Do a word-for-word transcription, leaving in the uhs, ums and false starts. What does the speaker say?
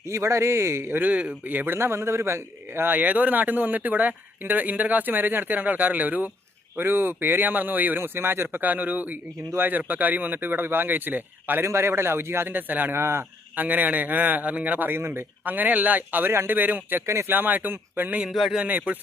ഈ ഇവിടെ ഒരു ഒരു എവിടുന്നാ വന്നത്? ഒരു ബ- ആ, ഏതോ ഒരു നാട്ടിൽ നിന്ന് വന്നിട്ട് ഇവിടെ Inter Inter caste marriage നടത്തിയ രണ്ടാൾക്കാരല്ലേ? ഒരു ഒരു പേര് ഞാൻ മറന്നുപോയി. ഒരു മുസ്ലിമായ ചെറുപ്പക്കാരനും ഒരു ഹിന്ദുവായ ചെറുപ്പക്കാരിയും വന്നിട്ട് ഇവിടെ വിവാഹം കഴിച്ചില്ലേ? പലരും പറയും ഇവിടെ ലവ് ജിഹാദിന്റെ സ്ഥലമാണ്, ആ അങ്ങനെയാണ്, ആ എന്നിങ്ങനെ പറയുന്നുണ്ട്. അങ്ങനെയല്ല, അവർ രണ്ടുപേരും ചെക്കൻ ഇസ്ലാമായിട്ടും പെണ്ണ് ഹിന്ദുവായിട്ട് തന്നെ ഇപ്പോൾ.